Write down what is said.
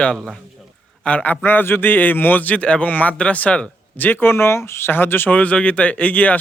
ইনশাআল্লাহ। আর আপনারা যদি এই মসজিদ এবং মাদ্রাসার যে কোনো সাহায্য সহযোগিতায় এগিয়ে।